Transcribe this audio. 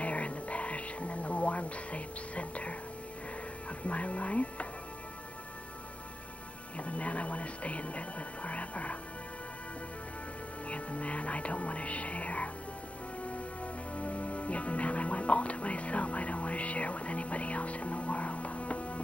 And the passion and the warm, safe center of my life. You're the man I want to stay in bed with forever. You're the man I don't want to share. You're the man I want all to myself. I don't want to share with anybody else in the world.